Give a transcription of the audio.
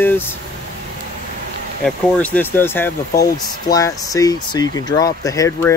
Of course, this does have the fold flat seat, so you can drop the headrest.